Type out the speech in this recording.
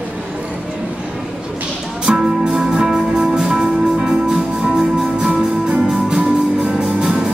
(no speech)